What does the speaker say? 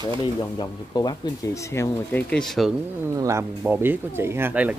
Sẽ đi vòng vòng cho cô bác quý anh chị xem cái xưởng làm bò bía của chị ha. Đây là.